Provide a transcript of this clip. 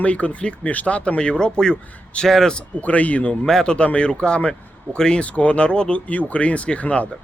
Конфлікт між Штатами і Європою через Україну методами і руками українського народу і українських надр.